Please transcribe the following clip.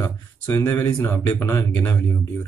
So இந்த values நான் apply பண்ணால் எனக்கு என்ன வேல்யூ அப்படி?